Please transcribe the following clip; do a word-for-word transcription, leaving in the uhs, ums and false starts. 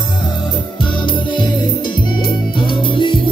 I believe, I believe.